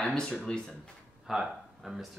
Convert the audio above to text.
I'm Mr. Gleason. Hi, I'm Mr.